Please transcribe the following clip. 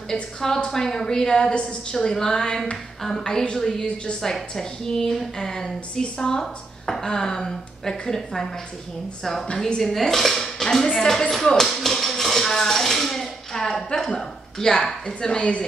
It's called Twang-arita. This is chili lime. I usually use just like Tajín and sea salt, but I couldn't find my Tajín, so I'm using this. And this stuff is cool. I've seen it at Bevmo. Yeah, it's amazing.